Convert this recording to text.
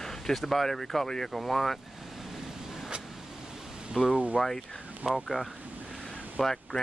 Just about every color you can want. Blue, white, mocha, black.